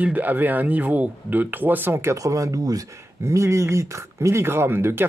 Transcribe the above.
Avait un niveau de 392 mg de